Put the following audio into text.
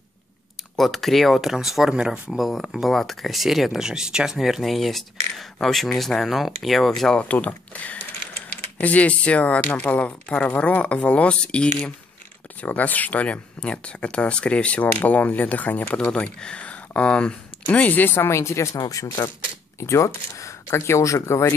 От Крео Трансформеров была такая серия даже. Сейчас, наверное, есть. В общем, не знаю, но я его взял оттуда. Здесь одна пара волос и противогаз, что ли? Нет, это, скорее всего, баллон для дыхания под водой. Ну и здесь самое интересное, в общем-то, идет. Как я уже говорил,